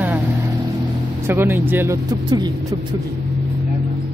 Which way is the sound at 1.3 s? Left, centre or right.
Centre.